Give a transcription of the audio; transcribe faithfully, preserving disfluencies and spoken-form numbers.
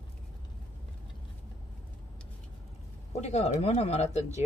뿌리가 얼마나 많았던지.